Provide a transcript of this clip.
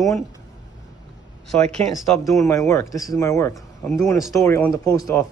Doing. So I can't stop doing my work. This is my work. I'm doing a story on the post office.